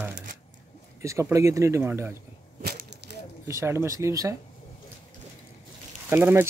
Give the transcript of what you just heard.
है। इस कपड़े की इतनी डिमांड है आजकल। इस साइड में स्लीव्स है, कलर मैचिंग।